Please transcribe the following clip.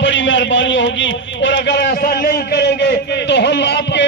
बड़ी मेहरबानी होगी। और अगर ऐसा नहीं करेंगे तो हम आपके।